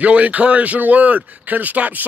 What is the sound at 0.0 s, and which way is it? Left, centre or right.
A man's voice, right.